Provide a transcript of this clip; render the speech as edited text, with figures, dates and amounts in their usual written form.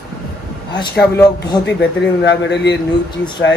आज का व्लॉग बहुत ही बेहतरीन रहा मेरे लिए, न्यू चीज़ ट्राई।